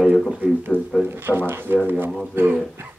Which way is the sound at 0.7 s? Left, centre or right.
Right.